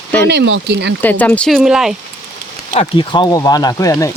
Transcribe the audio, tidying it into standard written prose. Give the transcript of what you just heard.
เฮาในหมอกินอัน แต่จำชื่อไม่ได้ อ่ะกี่เขาก็หวานอ่ะก็อย่างนี้